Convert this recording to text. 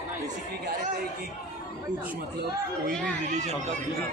Basically क्या रहता है कि कुछ मतलब कोई भी रिलीजन।